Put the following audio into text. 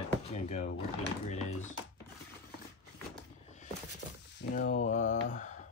I'm gonna go where 80 grit is. You know,